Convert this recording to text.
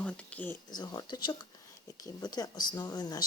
Такий загорточок, який буде основою нашої.